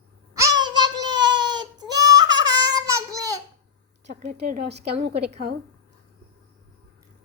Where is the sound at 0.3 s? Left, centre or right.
Centre.